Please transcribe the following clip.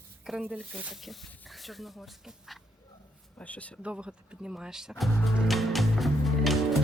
Крендельки такі чорногорські. А щось довго ти піднімаєшся.